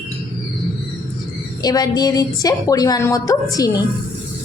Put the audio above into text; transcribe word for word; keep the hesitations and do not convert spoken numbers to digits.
এবার দিয়ে দিচ্ছে পরিমাণ মতো চিনি।